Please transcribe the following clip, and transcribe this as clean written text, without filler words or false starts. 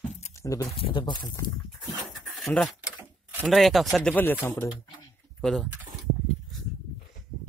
దెబ్బ దెబ్బ ఉండరా ఉండరా, ఏక ఒకసారి దెబ్బలు చేస్తాం ఇప్పుడు పోదు.